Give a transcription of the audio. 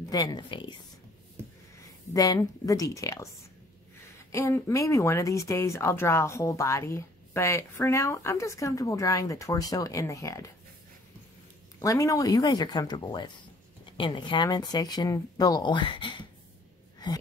Then the face. Then the details. And maybe one of these days I'll draw a whole body, but for now, I'm just comfortable drawing the torso and the head. Let me know what you guys are comfortable with in the comment section below.